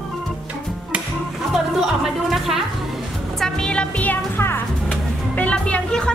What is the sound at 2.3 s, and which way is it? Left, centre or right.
Speech, centre.